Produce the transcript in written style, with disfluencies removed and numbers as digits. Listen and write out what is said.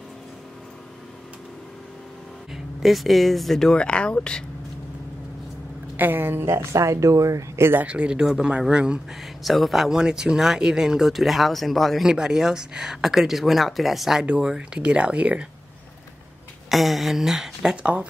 This is the door out, and that side door is actually the door by my room. So if I wanted to not even go through the house and bother anybody else, I could have just went out through that side door to get out here. And that's all.